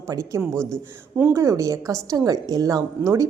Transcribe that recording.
படிக்கும்போது உங்களுடைய கஷ்டங்கள் எல்லாம் நொடி.